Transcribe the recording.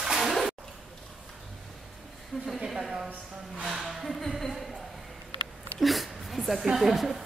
ふざけた顔しとんな。ふざけてる。